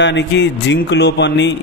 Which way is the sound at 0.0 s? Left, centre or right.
Left.